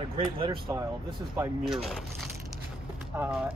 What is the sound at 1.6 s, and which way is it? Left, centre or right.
Speech, centre.